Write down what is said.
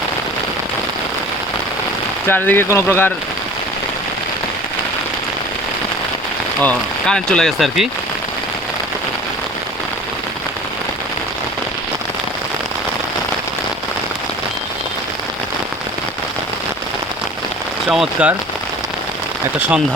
চারিদিকে কোনো প্রকার ও কারেন্ট চলে গেছে আর কি। চমৎকার একটা সন্ধ্যা।